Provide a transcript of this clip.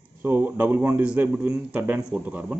So double bond is there between third and fourth carbon.